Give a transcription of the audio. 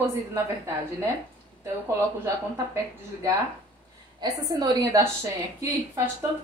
Cozido, na verdade, né? Então eu coloco já quando tá perto de desligar. Essa cenourinha da Shein aqui, faz tanto